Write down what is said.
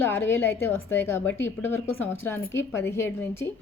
6,000 అయితే వస్తాయి కాబట్టి ఇప్పటి వరకు సంవత్సరానికి 17 నుంచి